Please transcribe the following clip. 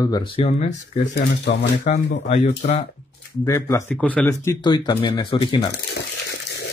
Versiones que se han estado manejando. Hay otra de plástico celestito y también es original.